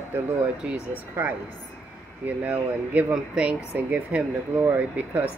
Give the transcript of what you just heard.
The Lord Jesus Christ, you know, and give him thanks and give him the glory, because